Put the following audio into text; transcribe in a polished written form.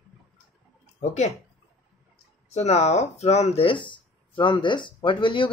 Okay, so now from this what will you